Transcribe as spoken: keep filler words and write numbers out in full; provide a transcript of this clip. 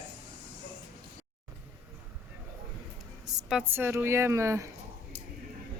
Spacerujemy.